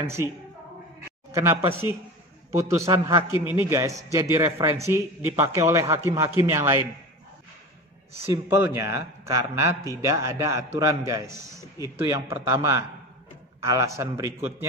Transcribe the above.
Kenapa sih putusan hakim ini guys jadi referensi dipakai oleh hakim-hakim yang lain? Simpelnya karena tidak ada aturan guys. Itu yang pertama. Alasan berikutnya.